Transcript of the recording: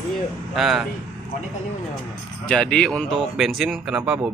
Nah, jadi untuk bensin kenapa bawa